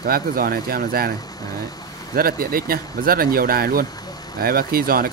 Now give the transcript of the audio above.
Các bác cứ dò này cho em là ra này. Đấy. Rất là tiện ích nhá, và rất là nhiều đài luôn. Đấy, và khi dò này.